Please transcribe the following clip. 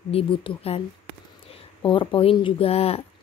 dibutuhkan. PowerPoint juga.